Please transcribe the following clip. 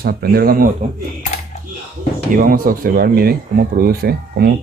A prender la moto y vamos a observar, miren cómo produce, cómo